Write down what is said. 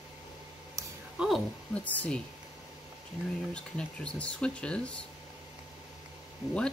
Oh, let's see. Generators, connectors, and switches. What